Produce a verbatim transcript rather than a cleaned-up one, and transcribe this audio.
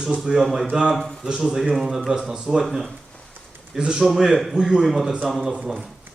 Що стояв Майдан, за що загинула Небесна Сотня і за що ми воюємо так само на фронті.